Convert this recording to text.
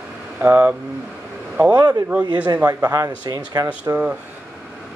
A lot of it really isn't like behind the scenes kind of stuff.